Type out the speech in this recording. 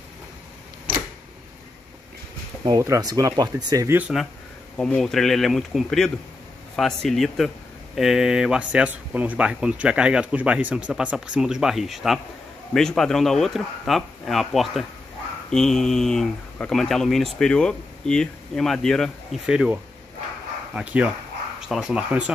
Uma outra segunda porta de serviço, né? Como o trailer é muito comprido, facilita o acesso quando tiver carregado com os barris, você não precisa passar por cima dos barris, tá? Mesmo padrão da outra, tá? É uma porta em acabamento em alumínio superior e em madeira inferior. Aqui, ó, instalação do ar-condicionado.